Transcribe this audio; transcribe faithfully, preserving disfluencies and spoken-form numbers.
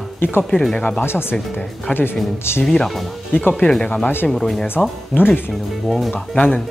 이 커피를 내가 마셨을 때 가질 수 있는 지위라거나 이 커피를 내가 마심으로 인해서 누릴 수 있는 무언가, 나는.